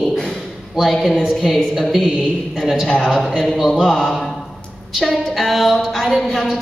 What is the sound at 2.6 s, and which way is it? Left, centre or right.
Speech, centre.